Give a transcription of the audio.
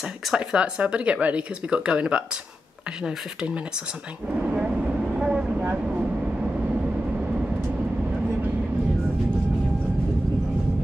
So excited for that, so I better get ready because we got going about, I don't know, 15 minutes or something.